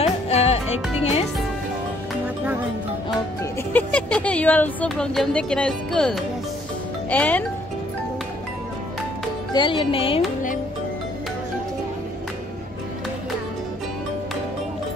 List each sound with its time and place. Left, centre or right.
0.0 s music: left
3.7 s speech: centre
9.5 s music: centre